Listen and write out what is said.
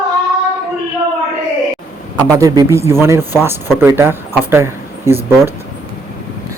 আমাদের বেবি ইভানের first photo এটা after his birth.